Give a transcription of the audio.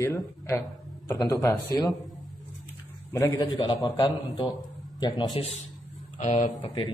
Berbentuk basil. Kemudian kita juga laporkan untuk diagnosis bakteri.